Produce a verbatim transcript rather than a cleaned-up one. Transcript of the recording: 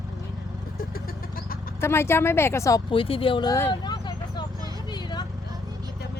ทำไมเจ้าไม่แบกกระสอบปุ๋ยทีเดียวเลย เออเนาะใส่กระสอบปุ๋ยก็ดีเนาะ จะไม่